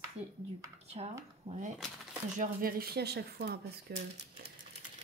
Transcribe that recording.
C'est du K, ouais. Je revérifie à chaque fois hein, parce que.